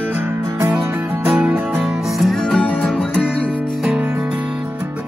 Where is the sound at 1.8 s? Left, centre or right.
Centre.